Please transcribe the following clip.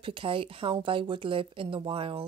Replicate how they would live in the wild.